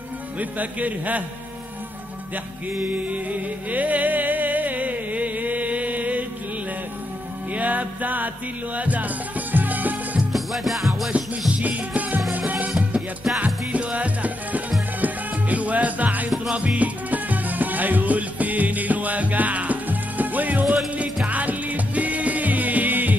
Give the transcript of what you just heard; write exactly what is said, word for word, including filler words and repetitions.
وفاكرها ضحكيت لك يا بتاعت الودع، ودع وشوشي يا بتاعت الودع، الودع اضربيه هيقول فين الوجع ويقول لك علي فيه.